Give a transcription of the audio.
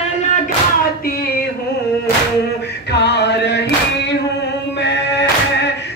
लगाती हूँ, खा रही हूँ मैं।